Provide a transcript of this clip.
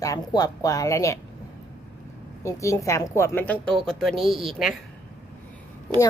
3 ขวบกว่าแล้วเนี่ย จริงๆ3 ขวบมันต้องโตกว่าตัวนี้อีกนะ